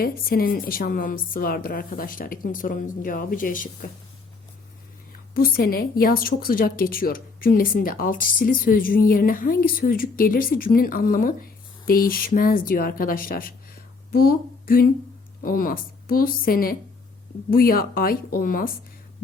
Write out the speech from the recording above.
Senenin eş anlamlısı vardır arkadaşlar. İkinci sorumuzun cevabı C şıkkı. Bu sene yaz çok sıcak geçiyor cümlesinde alt çizili sözcüğün yerine hangi sözcük gelirse cümlenin anlamı değişmez diyor arkadaşlar. Bu gün olmaz. Bu sene, bu ya ay olmaz.